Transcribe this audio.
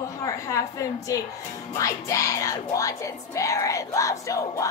Heart half empty. My dead unwanted spirit loves to